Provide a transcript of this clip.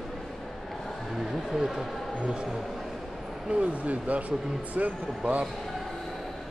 Движуха это местная. Ну вот здесь, да, шопинг-центр, бар.